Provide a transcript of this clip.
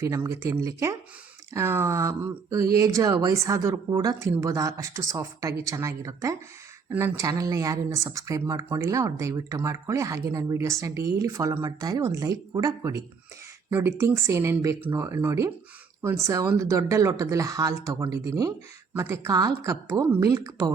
ನಮಗೆ ತಿನ್ನಲಿಕ್ಕೆ. ವಯಸ್ಸಾದವರು ಕೂಡ ತಿನ್ಬೋದು, ಅಷ್ಟು ಸಾಫ್ಟಾಗಿ ಚೆನ್ನಾಗಿರುತ್ತೆ. ನನ್ನ ಚಾನಲ್ನ ಯಾರು ಇನ್ನೂ ಸಬ್ಸ್ಕ್ರೈಬ್ ಮಾಡ್ಕೊಂಡಿಲ್ಲ, ಅವ್ರು ದಯವಿಟ್ಟು ಮಾಡ್ಕೊಳ್ಳಿ. ಹಾಗೆ ನನ್ನ ವೀಡಿಯೋಸ್ನ ಡೈಲಿ ಫಾಲೋ ಮಾಡ್ತಾಯಿರಿ, ಒಂದು ಲೈಕ್ ಕೂಡ ಕೊಡಿ. ನೋಡಿ, ಥಿಂಗ್ಸ್ ಏನೇನು ಬೇಕು ನೋಡಿ. ಒಂದು ದೊಡ್ಡ ಲೋಟದಲ್ಲಿ ಹಾಲು ತೊಗೊಂಡಿದ್ದೀನಿ ಮತ್ತು 1/4 ಕಪ್ಪು ಮಿಲ್ಕ್ ಪೌಡರ್.